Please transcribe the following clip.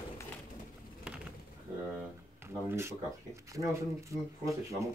Că n-am nimic pe cap, știi? Să-mi iau să-mi folosesc și la muncă.